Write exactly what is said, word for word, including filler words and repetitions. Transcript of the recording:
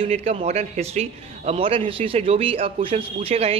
Unit का modern history. Modern history से जो भी क्वेश्चंस पूछे गए हैं।